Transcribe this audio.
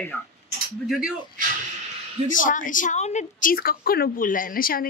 না, যদিও শাওনের চিজ কখনো ভুল হয় না। শাওনের।